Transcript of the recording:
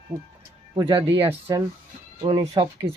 পূজা দিয়ে আসছেন। উনি সব কিছু।